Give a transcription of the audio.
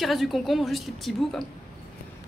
Il reste du concombre, juste les petits bouts quoi.